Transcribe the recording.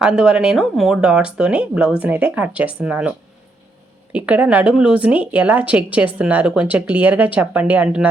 అందువల్ల నేను 3 డాట్స్తోని బ్లౌజ్ని అయితే కట్ చేస్తున్నాను. ఇక్కడ నడుం లూజ్ని ఎలా చెక్ చేస్తున్నారు కొంచెం క్లియర్గా చెప్పండి అంటున్నారు.